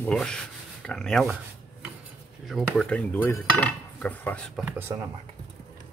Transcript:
Bolacha, canela. Eu já vou cortar em dois aqui, ó. Fica fácil para passar na máquina.